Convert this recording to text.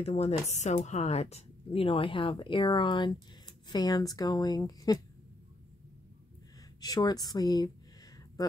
The one that's so hot. You know, I have air on, fans going, short sleeve. But